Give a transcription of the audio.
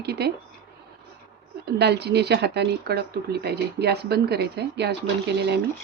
की ते दालचिनी अशा हाताने कडक तुटली पाहिजे. गॅस बंद करायचा आहे. गॅस बंद केलेला आहे मी.